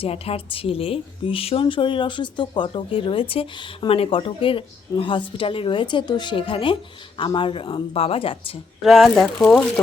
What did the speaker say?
জ্যাঠার ছেলে ভীষণ শরীর অসুস্থ, কটকে রয়েছে, মানে কটকের হসপিটালে রয়েছে। তো সেখানে আমার বাবা যাচ্ছে। দেখো।